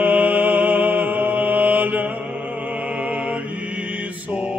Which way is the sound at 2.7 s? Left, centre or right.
Right.